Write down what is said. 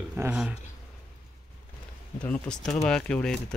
हां हां मित्रांनो, पुस्तकं बघा केवढे आहेत तिथं.